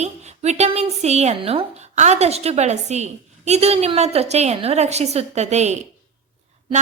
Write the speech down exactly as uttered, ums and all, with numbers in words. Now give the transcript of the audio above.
Vitamin C ಅನ್ನು ಆದಷ್ಟು ಬಳಸಿ. ಇದು ನಿಮ್ಮ ತ್ವಚೆಯನ್ನು ರಕ್ಷಿಸುತ್ತದೆ.